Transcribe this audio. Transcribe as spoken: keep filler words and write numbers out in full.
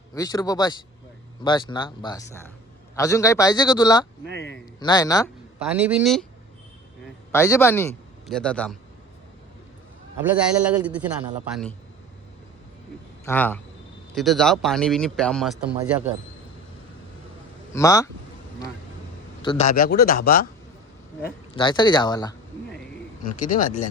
वीस रुपये बस बस ना बस. हा, अजून काही पाहिजे का तुला? नाही. नाही ना? पाणी बिनी पाहिजे? पाणी देतात थांब. आपल्या जायला लागेल तिथे नानाला पाणी. हा, तिथे जाव, पाणी बिनी प्या, मस्त मजा कर. मा तो धाब्या कुठं? धाबा जायचं का जावाला? नाही. मग किती वाजले?